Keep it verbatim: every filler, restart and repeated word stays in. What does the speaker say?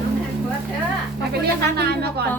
ไปเรียกข้างในมาก่อน